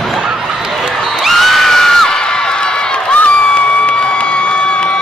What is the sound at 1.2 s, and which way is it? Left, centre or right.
Crowd, centre.